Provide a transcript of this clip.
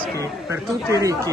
Per tutti i ricchi.